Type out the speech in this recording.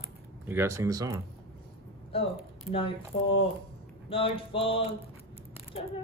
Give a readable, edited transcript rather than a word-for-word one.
You gotta sing the song. Oh, nightfall, nightfall.